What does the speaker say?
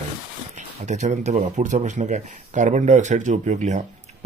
त्याच्यानंतर बघा पुढचा प्रश्न काय, कार्बन डायऑक्साईडचे उपयोग लिहा.